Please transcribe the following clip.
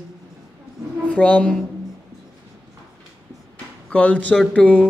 from culture to